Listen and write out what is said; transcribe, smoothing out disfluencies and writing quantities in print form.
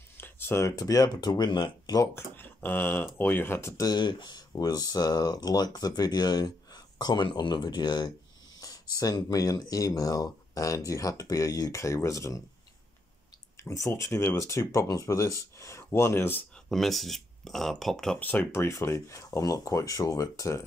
So to be able to win that lock, all you had to do was like the video, comment on the video, send me an email, and you had to be a UK resident. Unfortunately, there was two problems with this. One is the message popped up so briefly, I'm not quite sure that